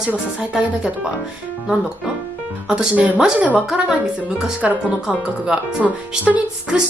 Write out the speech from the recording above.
私が支えてあげなきゃとかなんのかな。私ね、マジでわからないんですよ、昔からこの感覚が。その人に尽くし